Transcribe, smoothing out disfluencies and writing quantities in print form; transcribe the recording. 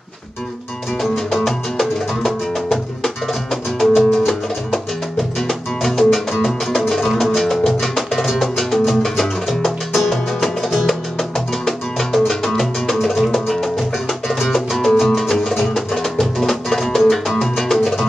(no speech)